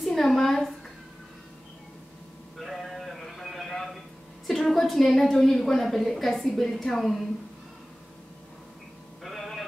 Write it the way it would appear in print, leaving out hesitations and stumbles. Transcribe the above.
Sina mask. Si tulikuwa tunaenda town, nilikuwa napeleka Sibel town.